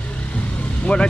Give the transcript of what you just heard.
งวดละ